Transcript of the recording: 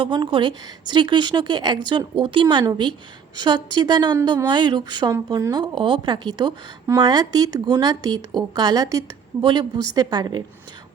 শ্রবণ করে শ্রীকৃষ্ণকে একজন অতিমানবিক, সচ্চিদানন্দময় রূপসম্পন্ন, অপ্রাকৃত, মায়াতীত, গুণাতীত ও কালাতীত বলে বুঝতে পারবে।